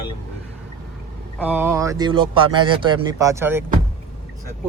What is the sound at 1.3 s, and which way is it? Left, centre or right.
Speech, centre.